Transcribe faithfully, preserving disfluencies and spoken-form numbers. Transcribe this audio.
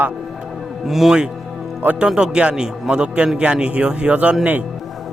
মুই অত্যন্ত জ্ঞানী, মদকেন জ্ঞানী হিয় হিয়জন নেই।